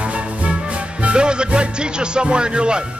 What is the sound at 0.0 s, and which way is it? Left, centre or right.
Music, right.